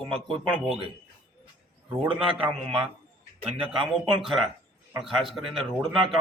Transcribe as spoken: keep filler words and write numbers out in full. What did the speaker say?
કોઈ પણ ભોગે રોડના કામોમાં, અન્ય કામો પણ ખરા, પણ ખાસ કરીને રોડના કામ.